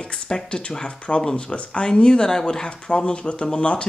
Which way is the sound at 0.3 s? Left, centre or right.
Left.